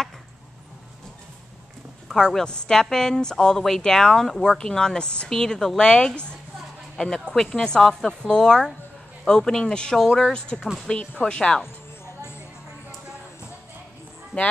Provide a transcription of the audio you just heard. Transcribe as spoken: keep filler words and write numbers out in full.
Cartwheel step-ins all the way down, working on the speed of the legs and the quickness off the floor, opening the shoulders to complete push out. Next.